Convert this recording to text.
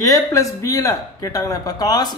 A plus பியில் கேட்டாங்கன்னா இப்போ காஸ்.